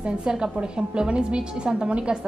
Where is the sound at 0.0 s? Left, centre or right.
Right.